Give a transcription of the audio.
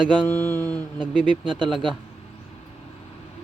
Talagang nagbibip nga talaga.